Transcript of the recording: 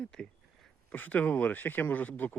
Ти? Про що ти говориш? Як я можу блокувати?